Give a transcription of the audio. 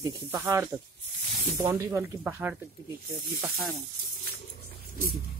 देखिए बाहर तक, बाउंड्री वॉल के बाहर तक भी देखिए, अब ये बाहर है। ये देखिए।